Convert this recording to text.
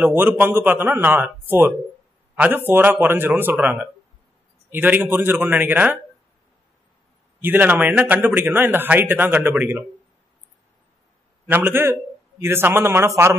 ஒரு பங்கு பார்த்தோம்னா 4, அது 4ஆ குறைஞ்சிரும்னு சொல்றாங்க. இது வரைக்கும் புரிஞ்சிருக்கும்னு நினைக்கிறேன். இதுல நம்ம என்ன கண்டுபிடிக்கணும்னா இந்த ஹைட்டு தான் கண்டுபிடிக்கணும். நம்மளுக்கு இது சம்பந்தமான ஃபார்முலா.